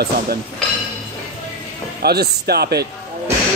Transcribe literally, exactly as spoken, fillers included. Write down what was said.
Something. I'll just stop it.